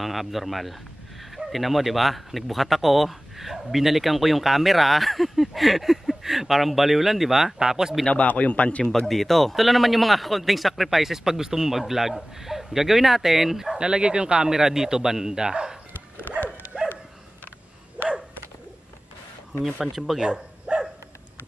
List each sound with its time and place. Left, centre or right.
0.0 s a man's voice: centre
8.3 s a man's voice: left
9.0 s speech: centre
13.7 s speech: right
14.5 s a man's voice: centre
16.7 s dog: centre
18.0 s bow-wow: right
19.6 s speech: centre
20.2 s bow-wow: centre